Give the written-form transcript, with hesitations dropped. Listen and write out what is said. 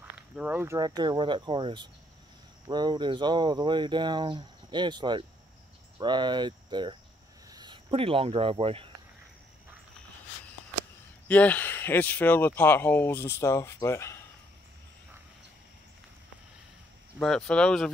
The road's right there where that car is. Road is all the way down. It's like right there. Pretty long driveway. Yeah, it's filled with potholes and stuff, but for those of